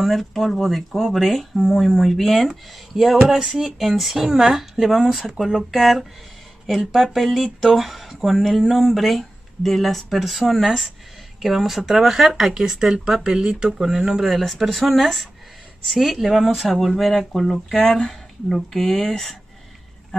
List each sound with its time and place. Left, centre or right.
0.0 s speech: centre
7.2 s speech: centre
14.2 s speech: centre